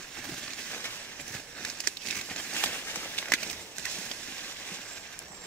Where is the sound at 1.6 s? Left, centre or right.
Centre.